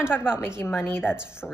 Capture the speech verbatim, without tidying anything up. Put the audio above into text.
Talk about making money that's free.